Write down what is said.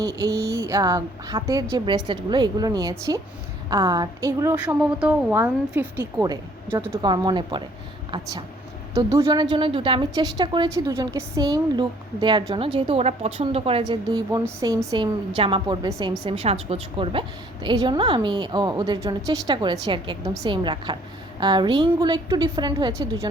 এই হাতের যে ব্রেসলেটগুলো এগুলো নিয়েছি, আর এগুলো সম্ভবত 150 করে যতটুকু আমার মনে পড়ে। আচ্ছা, তো দুজনের জন্য দুটো আমি চেষ্টা করেছি দুজনকে সেম লুক দেওয়ার জন্য, যেহেতু ওরা পছন্দ করে যে দুই বোন সেম সেম জামা পরবে, সেম সেম সাজগোজ করবে, তো এই জন্য আমি ওদের জন্য চেষ্টা করেছি আর কি একদম সেম রাখার। রিংগুলো একটু ডিফারেন্ট হয়েছে দুজন।